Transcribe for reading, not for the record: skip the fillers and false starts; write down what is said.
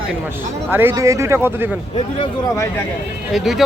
3 মাস। আর এই দুইটা কত দিবেন? এই দুটো জোড়া ভাই, দেখেন। এই দুইটা।